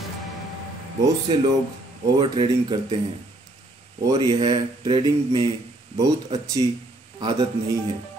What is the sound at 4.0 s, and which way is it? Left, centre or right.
A man's voice, centre.